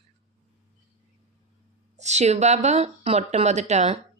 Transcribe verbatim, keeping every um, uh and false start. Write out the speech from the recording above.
శివబాబా మొట్టమొదట.